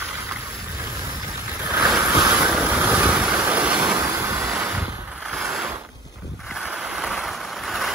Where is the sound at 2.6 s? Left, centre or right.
Right.